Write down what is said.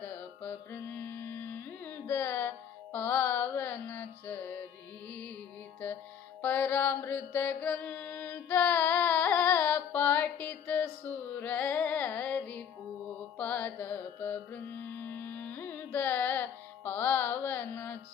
ಬೃಂದ ಪಾವನ ಚರಿತ ಪರಾಮೃತ ಗ್ರಂಥ ಪಾಟಿತ ಸುರರಿಪು ಪಾದಪ ಬೃಂದ ಪಾವನ.